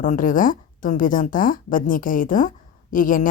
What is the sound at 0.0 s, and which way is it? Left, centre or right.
A woman's voice, left.